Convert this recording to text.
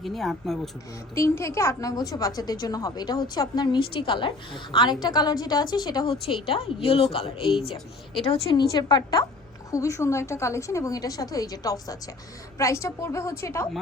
নিয়ে 8-9 বছর পর্যন্ত। 3 থেকে 8-9 বছর বাচ্চাদের জন্য হবে। এটা হচ্ছে আপনার মিষ্টি কালার। আরেকটা কালার যেটা আছে সেটা হচ্ছে এটা ইয়েলো কালার। এই যে এটা হচ্ছে নিচের পার্টটা, খুবই সুন্দর একটা কালেকশন এবং এটার সাথে এই যে টপস আছে। প্রাইসটা পড়বে হচ্ছে এটাও।